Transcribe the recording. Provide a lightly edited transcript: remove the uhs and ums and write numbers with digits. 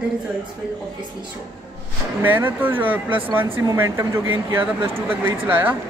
The results will obviously show. मैंने तो +1 से मोमेंटम जो गेन किया था +2 तक वही चलाया।